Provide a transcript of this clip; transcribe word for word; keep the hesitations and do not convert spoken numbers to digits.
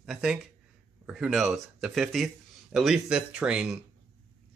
I think. Or who knows, the fifties? At least this train.